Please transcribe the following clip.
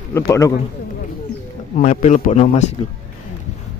Lebokno kono. Mape lebokno Mas iku.